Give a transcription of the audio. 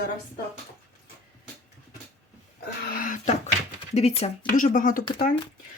Зараз так. Так, дивіться, дуже багато питань.